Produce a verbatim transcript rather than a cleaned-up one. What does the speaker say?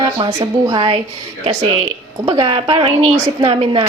Mahal sa buhay. Kasi, kumbaga, parang iniisip namin na.